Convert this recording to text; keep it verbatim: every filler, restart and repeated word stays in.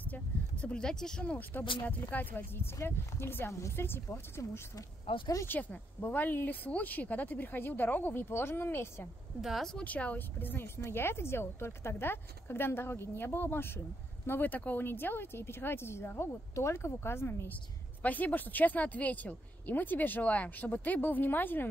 Соблюдать тишину, чтобы не отвлекать водителя, нельзя мусорить и портить имущество. А вот скажи честно, бывали ли случаи, когда ты переходил дорогу в неположенном месте? Да, случалось, признаюсь, но я это делал только тогда, когда на дороге не было машин. Но вы такого не делаете и переходите дорогу только в указанном месте. Спасибо, что честно ответил. И мы тебе желаем, чтобы ты был внимательным.